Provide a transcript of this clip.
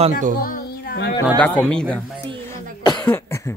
¿Cuánto? Nos da comida. Sí, nos da comida.